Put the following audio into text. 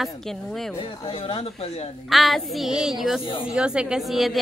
Que nuevo. Está llorando, pues, de alegría. Ah, sí, yo sé que sí es de